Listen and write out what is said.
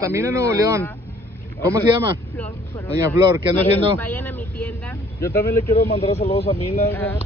También en Nuevo León. ¿Cómo se llama? Flor. Doña Flor, ¿qué anda haciendo? Vayan a mi tienda. Yo también le quiero mandar saludos a Mina.